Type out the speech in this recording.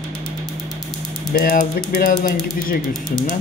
Beyazlık birazdan gidecek üstünden.